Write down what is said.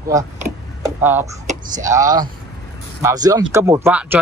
Sẽ bảo dưỡng cấp 1 vạn cho.